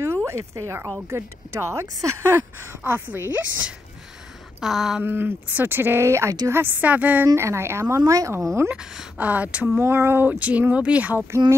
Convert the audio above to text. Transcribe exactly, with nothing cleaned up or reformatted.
If they are all good dogs off leash. Um, so today I do have seven and I am on my own. Uh, tomorrow Jean will be helping me.